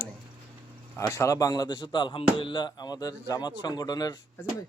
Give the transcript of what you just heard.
আর সারা বাংলাদেশে তো আলহামদুলিল্লাহ আমাদের জামাত সংগঠনের।